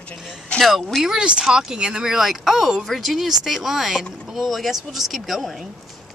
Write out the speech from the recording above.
No, we were just talking and then we were like, oh, Virginia state line. Well, I guess we'll just keep going.